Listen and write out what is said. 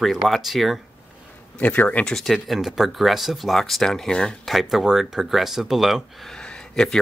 Three lots here. If you're interested in the progressive locks down here, type the word progressive below. If you're